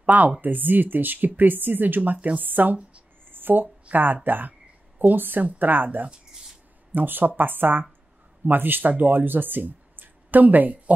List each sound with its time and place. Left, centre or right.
0.0 s speech: right
3.3 s a sound: right
3.9 s speech: right